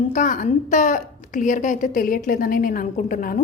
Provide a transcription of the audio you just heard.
ఇంకా అంత క్లియర్గా అయితే తెలియట్లేదని నేను అనుకుంటున్నాను.